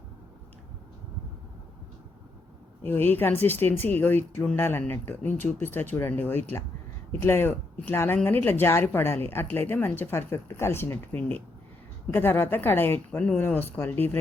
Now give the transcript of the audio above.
ఇగో ఈ కన్సిస్టెన్సీ ఇగో ఇట్లా ఉండాలన్నట్టు నేను చూపిస్తా చూడండి. ఇగో ఇట్లా ఇట్లా ఇట్లా అనగానే ఇట్లా జారి పడాలి. అట్లయితే మంచిగా పర్ఫెక్ట్ కలిసినట్టు పిండి. ఇంకా తర్వాత కడాయి పెట్టుకొని నూనె పోసుకోవాలి. డీప్.